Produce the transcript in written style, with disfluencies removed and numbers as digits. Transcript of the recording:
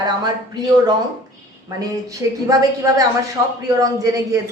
আর আমার প্রিয় রং, মানে সে কিভাবে কিভাবে আমার সব প্রিয় রং জেনে গিয়েছে।